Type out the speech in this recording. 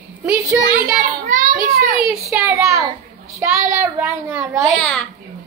Make sure you shout out. Shout out right now, right? Yeah.